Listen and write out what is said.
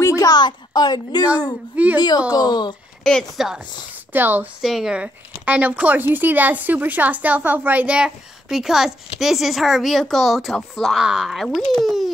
We got a new vehicle. It's the Stealth Singer. And of course, you see that Super Shot Stealth Elf right there? Because this is her vehicle to fly. Whee!